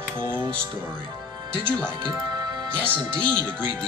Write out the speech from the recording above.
Whole story. Did you like it? Yes, indeed, agreed the